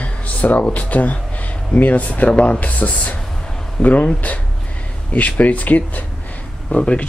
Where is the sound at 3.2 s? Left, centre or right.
Centre.